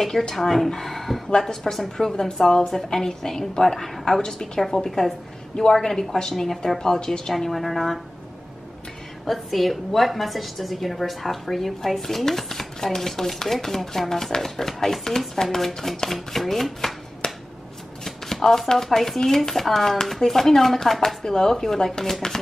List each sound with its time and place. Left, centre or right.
0.3 s speech: centre
4.2 s speech: centre
9.2 s a woman's voice: centre
17.2 s finger snapping: centre
18.0 s shuffling cards: centre
18.8 s speech: centre